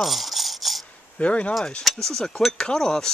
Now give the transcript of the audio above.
Very nice. This is a quick cutoff.